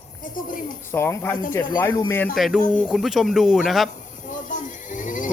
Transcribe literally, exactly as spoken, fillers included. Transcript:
สองพันเจ็ดร้อย ลูเมน แต่ดูคุณผู้ชมดูนะครับ